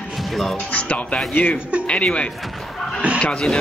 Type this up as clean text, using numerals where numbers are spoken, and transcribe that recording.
Love. Stop that, you. Anyway, Kazuya.